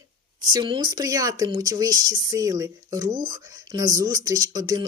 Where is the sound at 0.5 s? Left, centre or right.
Right.